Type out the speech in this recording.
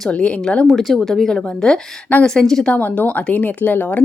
சொல்லி எங்களால் முடிஞ்ச உதவிகளை வந்து நாங்கள் செஞ்சுட்டு தான் வந்தோம். அதே நேரத்தில் லாரன்ஸ்.